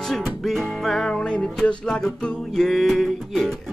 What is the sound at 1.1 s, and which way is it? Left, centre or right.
Music, centre.